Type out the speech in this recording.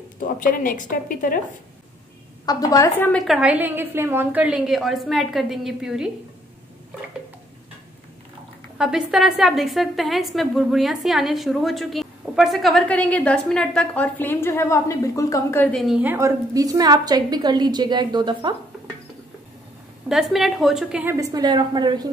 तो अब चलें नेक्स्ट स्टेप की तरफ। अब दोबारा से हम एक कढ़ाई लेंगे, फ्लेम ऑन कर लेंगे और इसमें ऐड कर देंगे प्यूरी। अब इस तरह से आप देख सकते हैं इसमें बुरबुरियाँ सी आने शुरू हो चुकी हैं। ऊपर से कवर करेंगे 10 मिनट तक और फ्लेम जो है वो आपने बिल्कुल कम कर देनी है और बीच में आप चेक भी कर लीजिएगा एक दो दफ़ा। 10 मिनट हो चुके हैं। बिस्मिल्लाहिर्रहमानिर्रहीम।